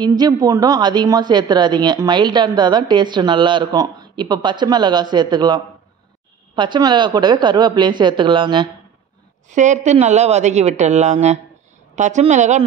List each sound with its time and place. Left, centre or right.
0.0 s a woman's voice: centre
9.5 s speech: right